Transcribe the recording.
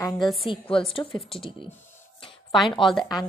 Angle C equals to 50 degree. Find all the